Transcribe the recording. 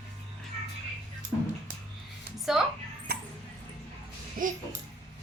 So.